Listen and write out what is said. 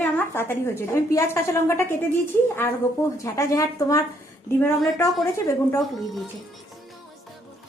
আমার তাড়াতাড়ি হয়েছে। আমি পেঁয়াজ কাঁচা লঙ্কাটা কেটে দিয়েছি, আর গোপু ঝ্যাঁটা ঝ্যাট তোমার ডিমের অমলেটটাও করেছে, বেগুনটাও পুড়িয়ে দিয়েছে।